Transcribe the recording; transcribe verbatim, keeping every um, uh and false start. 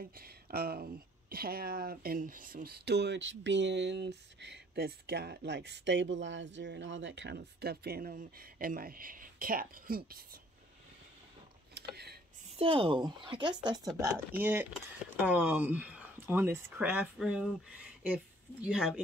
Um, have, and some storage bins that's got like stabilizer and all that kind of stuff in them, and my cap hoops. So I guess that's about it um, on this craft room. If you have